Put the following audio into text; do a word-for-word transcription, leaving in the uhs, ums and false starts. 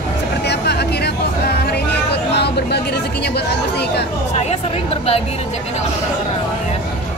Seperti apa akhirnya kok uh, hari ini ikut mau berbagi rezekinya buat Agus nih, Kak? Saya sering berbagi rezeki dengan orang-orang ya.